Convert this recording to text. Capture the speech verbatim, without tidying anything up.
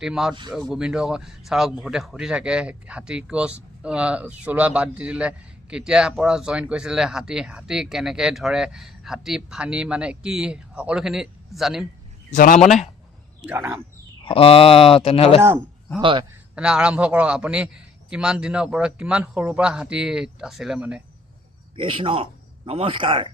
মাউত গোবিন্দ ছাৰক বহুতে সুধি থাকে, হাতী কিয় আহ, চলোৱা বাদ দি দিলে, কেতিয়াৰ পৰা জইন কৰিছিলে, হাতী হাতী কেনেকৈ ধৰে, হাতী ফানি মানে কি, সকলোখিনি জানিম। জনাবনে? জনাম। অঁ, তেনেহ'লে জনাম। হয়, তেনে আৰম্ভ কৰক। আপুনি কিমান দিনৰ পৰা, কিমান সৰুৰ পৰা হাতীত আছিলে মানে? কৃষ্ণ, নমস্কাৰ।